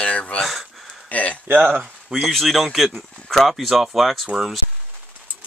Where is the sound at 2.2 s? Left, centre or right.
Centre.